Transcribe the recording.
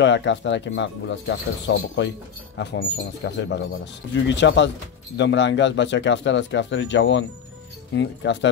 یک کفتر که مقبول است، کفتر سابقه افغانستان است، کفتر برابر است. جوگی چپ از دمرنگ است، بچه کفتر است، کفتر جوان، کفتر.